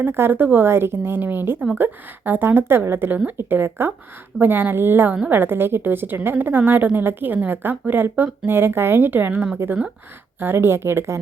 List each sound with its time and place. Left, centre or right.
0.0 s a woman's voice: right